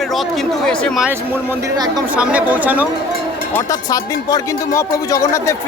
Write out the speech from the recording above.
রথ কিন্তু এসে মায়ের মূল মন্দিরের একদম সামনে পৌঁছানো, অর্থাৎ 7 দিন পর কিন্তু মহাপ্রভু জগন্নাথ দেব।